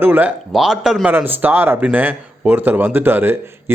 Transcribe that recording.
நடுவில் watermelon star அப்படின்னு ஒருத்தர் வந்துட்டார்.